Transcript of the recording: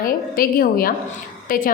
आहे ते घेऊया. त्याच्या.